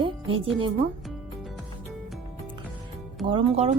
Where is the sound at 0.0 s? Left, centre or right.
Centre.